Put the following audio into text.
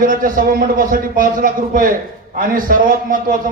मंदिराच्या सभामंडपासाठी 5 लाख रुपये आणि सर्वात महत्वाचं.